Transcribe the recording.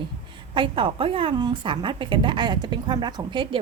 ไปต่อก็ยังสามารถไปกันได้อาจจะเป็นความรักของเพศเดียว